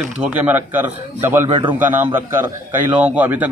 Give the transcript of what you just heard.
धोखे में रखकर, डबल बेडरूम का नाम रखकर कई लोगों को अभी तक।